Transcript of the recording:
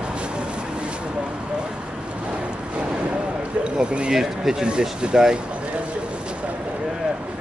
I'm not going to use the pigeon dish today.